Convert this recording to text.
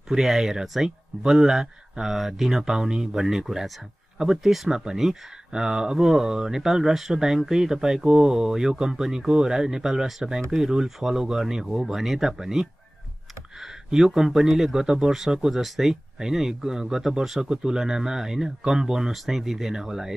पुर्याएर चाहिँ बल्ल दिन पाउने भन्ने कुरा छ। अब त्यसमा पनि अब नेपाल राष्ट्र ब्याङ्ककै, तपाईँको यो कम्पनीको नेपाल राष्ट्र ब्याङ्ककै रुल फलो गर्ने हो भने तापनि यो कम्पनीले गत वर्षको जस्तै, हैन, गत वर्षको तुलनामा, हैन, कम बोनस चाहिँ दिँदैन होला।